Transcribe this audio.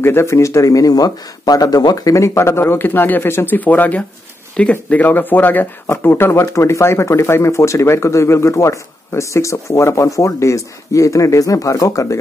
Together finish the remaining work part of the work, remaining part of the work कितना आ गया, efficiency 4 आ गया, ठीक है, देख रहा होगा 4 आ गया। और टोटल वर्क 25 है, 25 में 4 से डिवाइड कर दो, you will get what 6 4/4 days. ये इतने डेज में भार्गव कर देगा।